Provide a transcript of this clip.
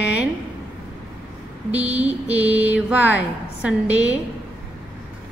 Sunday, Sunday.